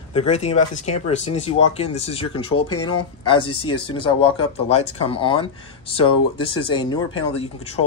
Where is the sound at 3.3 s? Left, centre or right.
Centre.